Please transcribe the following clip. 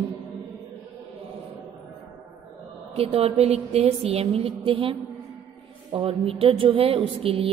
के तौर पे लिखते हैं, cm ही लिखते हैं। और मीटर जो है उसके लिए।